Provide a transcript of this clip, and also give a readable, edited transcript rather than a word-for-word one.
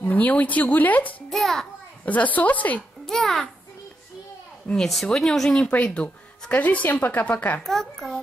Мне уйти гулять? Да. За Сосой? Да. Нет, сегодня уже не пойду. Скажи всем пока-пока. Пока.